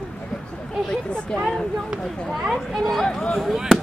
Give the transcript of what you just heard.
It hit the Adam Jones' back, and it.